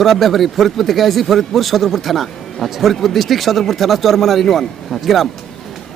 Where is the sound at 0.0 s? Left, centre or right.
Centre.